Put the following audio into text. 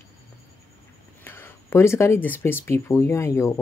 Politically displaced people, you and your.